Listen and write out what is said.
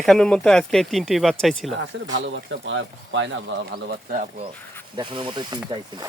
দেখানোর মধ্যে আজকে এই তিনটি বাচ্চাই ছিল। আসলে ভালো বাচ্চা পায় না, ভালো বাচ্চা দেখানোর মতো তিনটাই ছিল।